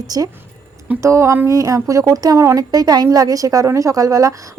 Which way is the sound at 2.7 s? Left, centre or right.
Right.